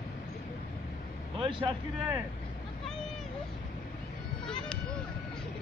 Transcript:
اوی شاکره.